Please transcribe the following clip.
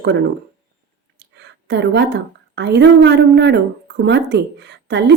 కొనును. తరువాత 5వ వారం నాడు కుమార్తె తల్లి.